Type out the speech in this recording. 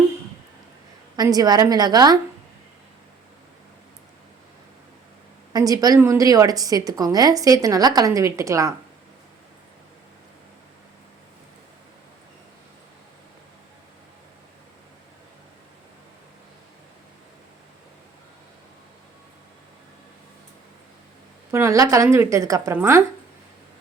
5 வரமிளகாய், 5 பல் முந்திரி உடச்சி சேர்த்துக்கோங்க. சேர்த்து நல்லா கலந்து விட்டுக்கலாம். இப்போ நல்லா கலந்து விட்டதுக்கப்புறமா